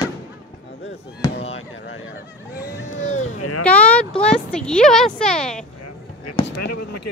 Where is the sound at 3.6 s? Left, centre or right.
Centre.